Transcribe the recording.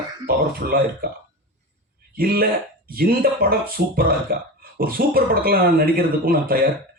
பவர்ஃபுல்லாக இருக்கா, இல்லை இந்த படம் சூப்பராக இருக்கா? ஒரு சூப்பர் படத்தில் நான் நடிக்கிறதுக்கும் நான் தயார்.